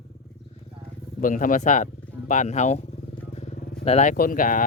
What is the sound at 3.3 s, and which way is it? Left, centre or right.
Vehicle, left.